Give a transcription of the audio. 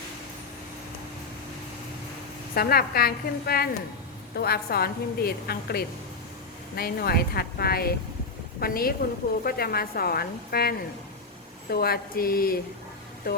สำหรับการขึ้นแป้นตัวอักษรพิมพ์ดีดอังกฤษ ในหน่วยถัดไป วันนี้คุณครูก็จะมาสอนแป้น ตัว G ตัว